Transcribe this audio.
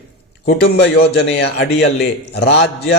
ಕುಟುಂಬ ಯೋಜನೆಯ ಅಡಿಯಲ್ಲಿ ರಾಜ್ಯ.